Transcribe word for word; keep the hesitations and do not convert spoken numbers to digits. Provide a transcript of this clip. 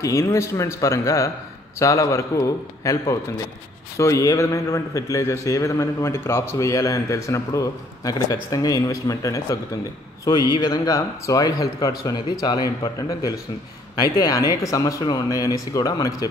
Investments పరంగా చాలా వరకు హెల్ప్ అవుతుంది. సో ఏ విధమైనటువంటి ఫెర్టిలైజర్స్, ఏ విధమైనటువంటి క్రాప్స్ వేయాలి అని తెలిసినప్పుడు అక్కడ ఖచ్చితంగా ఇన్వెస్ట్మెంట్ అనేది తగ్గుతుంది. సో ఈ విధంగా soil health cards అనేది చాలా ఇంపార్టెంట్ అని తెలుస్తుంది. అయితే అనేక సమస్యలు ఉన్నాయనేసి కూడా మనకి.